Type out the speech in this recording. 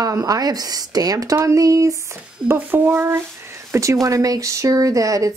I have stamped on these before, but you want to make sure that